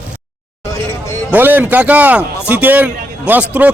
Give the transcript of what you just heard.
বলেন কাকা, শীতের বস্ত্র।